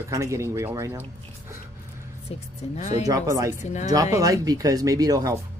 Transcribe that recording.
Kind of getting real right now. 69. So drop a like. 69. Drop a like because maybe it'll help.